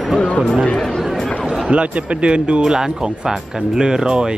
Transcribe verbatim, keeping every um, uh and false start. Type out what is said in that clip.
คนนั่ง เราจะไปเดินดูร้านของฝากกันเลอรอย